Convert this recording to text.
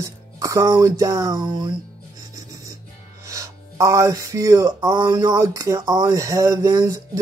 Come down. I feel I'm knocking on heaven's